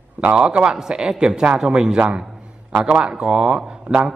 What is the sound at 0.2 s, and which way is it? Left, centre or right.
A man's voice, right.